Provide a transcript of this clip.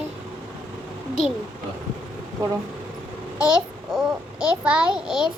ডিম। পড়ো। FOFIS।